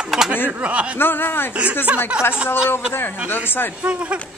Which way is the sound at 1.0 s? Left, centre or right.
Left.